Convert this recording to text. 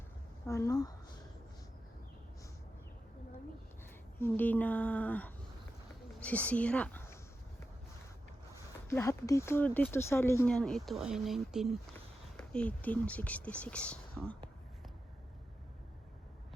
Ano? Hindi na sisira. Lahat dito sa linyang ito ay 1866. Oh.